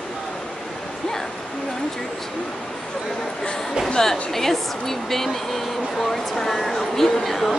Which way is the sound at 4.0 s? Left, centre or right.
Centre.